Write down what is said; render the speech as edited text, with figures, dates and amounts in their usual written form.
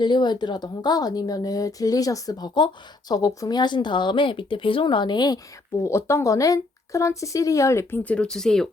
딜리월드라던가 아니면은 딜리셔스 버거 저거 구매하신 다음에 밑에 배송란에 뭐 어떤 거는 크런치 시리얼 wrappings로 주세요.